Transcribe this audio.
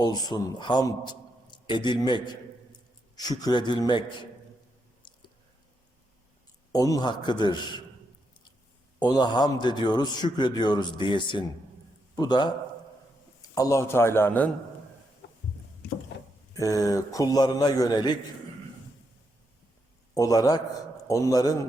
Olsun hamd edilmek, şükredilmek onun hakkıdır. Ona hamd ediyoruz, şükrediyoruz diyesin. Bu da Allahu Teala'nın kullarına yönelik olarak onların